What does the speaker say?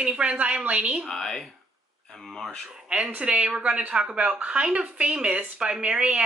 Lainey friends, I am Lainey. I am Marshall. And today we're going to talk about Kind of Famous by Marianne.